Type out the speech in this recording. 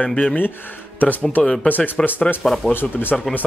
NVMe 3. PCI Express 3 para poderse utilizar con esta.